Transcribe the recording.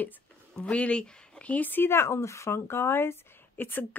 It's really, can you see that on the front, guys? It's a